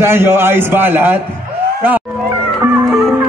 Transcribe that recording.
Yo, ayos ba lahat?